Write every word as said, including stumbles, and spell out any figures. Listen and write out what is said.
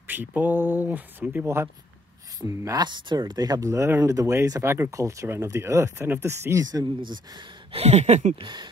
People, some people have mastered, they have learned the ways of agriculture and of the earth and of the seasons.